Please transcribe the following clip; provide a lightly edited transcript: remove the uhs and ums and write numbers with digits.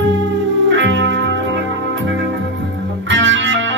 (no speech)